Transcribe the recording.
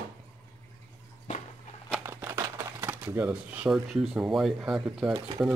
We got a chartreuse and white Hack Attack spinner.